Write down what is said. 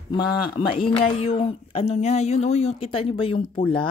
Maingay yung ano niya, yun oh, yung kita niyo ba yung pula?